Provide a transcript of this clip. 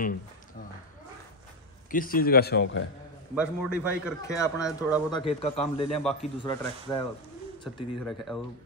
हाँ। किस चीज़ का शौक है? बस मॉडिफाई करके अपना थोड़ा बहुत खेत का काम ले लिया, बाकी दूसरा ट्रैक्टर है 36-30 रखा है वो।